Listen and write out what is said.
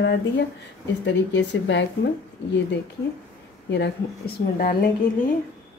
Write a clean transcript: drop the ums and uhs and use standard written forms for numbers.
दिया इस तरीके से बैक में, ये देखिए ये रख इसमें डालने के लिए।